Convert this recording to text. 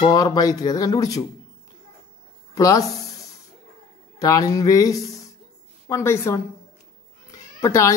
4/3, അത് കണ്ടുപിടിച്ചു, plus tan inverse 1/7. ഇപ്പം ടാൻ.